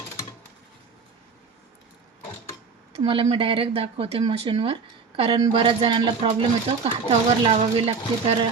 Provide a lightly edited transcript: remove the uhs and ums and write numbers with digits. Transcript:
तुम्हाला मी डायरेक्ट दाखवते मशीनवर, कारण बऱ्याच जणांना प्रॉब्लेम येतो का हातावर लावावी लागते तर.